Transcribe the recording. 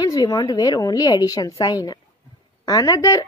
Means we want to wear only addition sign. Another